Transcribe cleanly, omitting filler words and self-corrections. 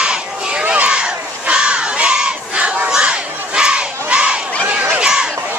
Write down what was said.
Here we go. Comets number one. Hey, hey, here we go.